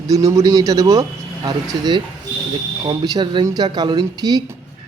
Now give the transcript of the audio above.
2 নম্বর ring এটা দেবো। আর হচ্ছে যে কম্প্রেসার রিংটা কালো রিং ঠিক।